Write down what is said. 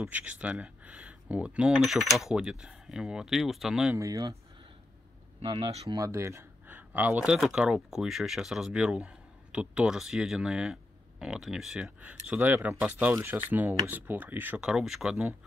Зубчики стали. Вот. Но он еще походит. И вот. И установим ее на нашу модель. А вот эту коробку еще сейчас разберу. Тут тоже съеденные. Вот они все. Сюда я прям поставлю сейчас новый спор. Еще коробочку одну.